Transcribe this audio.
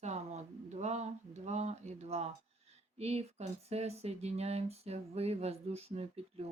Само 2, 2 и 2. И в конце соединяемся в воздушную петлю.